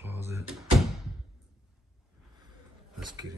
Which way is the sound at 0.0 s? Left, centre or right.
Centre.